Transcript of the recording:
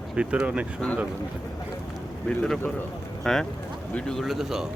ভিতরে অনেক সুন্দর, ভিতরে। হ্যাঁ, ভিডিও করলে তো।